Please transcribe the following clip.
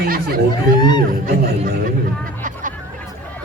โอเค ได้เลย